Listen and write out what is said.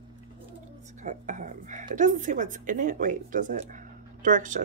It's got, it doesn't say what's in it. Wait, does it? Directions.